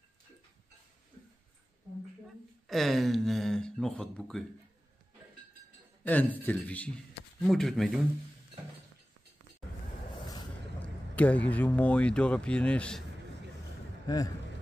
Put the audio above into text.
En nog wat boeken. En de televisie. Daar moeten we het mee doen. Kijk eens hoe mooi het dorpje is.